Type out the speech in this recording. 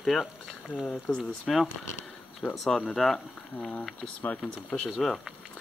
Out because of the smell. So outside in the dark, just smoking some fish as well.